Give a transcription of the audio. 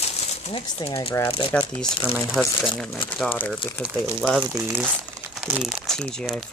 Next thing I grabbed, I got these for my husband and my daughter because they love these. The TGI.